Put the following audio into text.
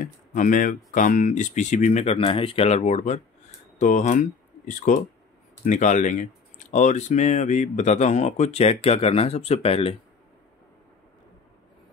हमें काम इस पीसीबी में करना है स्केलर बोर्ड पर, तो हम इसको निकाल लेंगे। और इसमें अभी बताता हूँ आपको चेक क्या करना है। सबसे पहले।